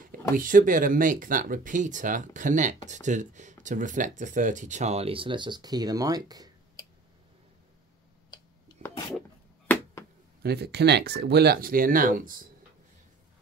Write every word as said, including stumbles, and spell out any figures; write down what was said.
We should be able to make that repeater connect to, to Reflector thirty Charlie. So let's just key the mic. And if it connects, it will actually announce.